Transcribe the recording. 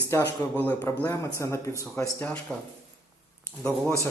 Стяжкою були проблеми, це напівсуха стяжка. Довелося.